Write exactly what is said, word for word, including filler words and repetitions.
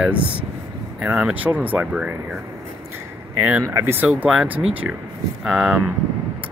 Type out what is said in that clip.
And I'm a children's librarian here, and I'd be so glad to meet you. Um,